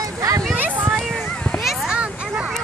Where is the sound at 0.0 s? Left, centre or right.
Right.